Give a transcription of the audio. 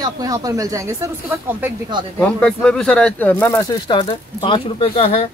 आपको यहाँ पर मिल जाएंगे सर। उसके बाद कॉम्पैक्ट दिखा देते हैं। कॉम्पैक्ट में भी सर मैम ऐसे स्टार्ट है, 5 रुपए का है।